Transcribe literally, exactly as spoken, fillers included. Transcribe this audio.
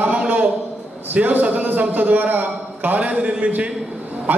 గ్రామంలో సేవ్ స్వతంత్ర సంస్థ ద్వారా కాలేజీ నిర్మించి.